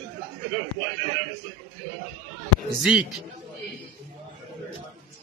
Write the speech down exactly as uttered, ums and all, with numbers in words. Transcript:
Zeke.